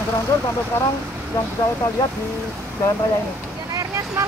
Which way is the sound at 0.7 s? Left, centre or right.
Left.